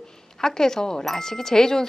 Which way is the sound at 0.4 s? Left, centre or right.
Centre.